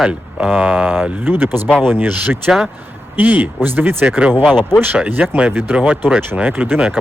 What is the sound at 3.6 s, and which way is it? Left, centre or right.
Speech, right.